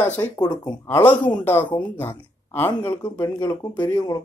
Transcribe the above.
ஆசை கொடுக்கும், அழகு உண்டாகும்ங்காங்க. ஆண்களுக்கும் பெண்களுக்கும் பெரியவங்களுக்கும்.